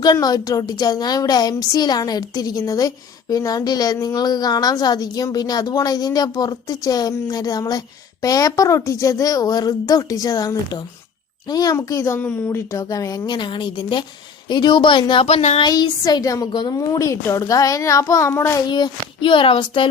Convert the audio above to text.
ഗണ്ണായിട്ട് ഒട്ടിച്ചത്. ഞാൻ ഇവിടെ MCയിലാണ് എടുത്തിരിക്കുന്നത്. പിന്നെ കണ്ടില്ലേ, നിങ്ങൾക്ക് കാണാൻ സാധിക്കും. പിന്നെ അതുപോലെ ഇതിന്റെ പുറത്ത് നമ്മൾ പേപ്പർ ഒട്ടിച്ചത് വെറുതെ ഒട്ടിച്ചതാണ് കേട്ടോ. ഇനി നമുക്ക് ഇതൊന്ന് മൂടിയിട്ട് നോക്കാം എങ്ങനെയാണ് ഇതിന്റെ രൂപം എന്ന്. അപ്പോൾ നൈസായിട്ട് നമുക്കൊന്ന് മൂടിയിട്ട് കൊടുക്കാം. അപ്പോൾ നമ്മുടെ ഈ ഒരവസ്ഥയിൽ.